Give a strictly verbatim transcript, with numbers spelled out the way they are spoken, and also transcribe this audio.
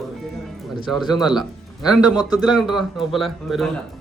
വരച്ച കുറച്ചൊന്നല്ല. അങ്ങനെയുണ്ട് മൊത്തത്തിൽ. അങ്ങനെ നോപ്പല്ലേ വരും.